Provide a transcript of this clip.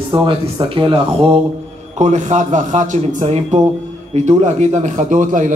ההיסטוריה תסתכל לאחור, כל אחד ואחת שנמצאים פה ידעו להגיד לנכדות, לילדים.